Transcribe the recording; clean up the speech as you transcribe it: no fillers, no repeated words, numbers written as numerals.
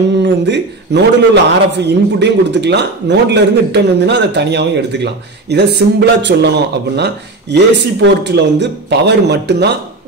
வந்து நோடில் உள்ள ஆர்எஃப் இன்புட்டையும் கொடுத்துக்கலாம், நோட்ல இருந்து ரிட்டர்ன் வந்துன்னா அதை தனியாகவும் எடுத்துக்கலாம். இதை சிம்பிளாக சொல்லணும் அப்படின்னா ஏசி போர்ட்டில் வந்து பவர் மட்டும்தான்.